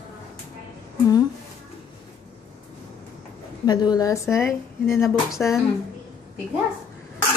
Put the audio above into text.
Hmm? Madulas ay. Hindi nabuksan. Tigas.